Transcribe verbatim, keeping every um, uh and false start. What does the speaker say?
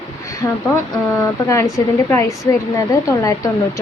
അപ്പോൾ അപ്പോൾ കാണിച്ചതിന്റെ പ്രൈസ് വരുന്നത് തൊള്ളായിരത്തി തൊണ്ണൂറ്റി.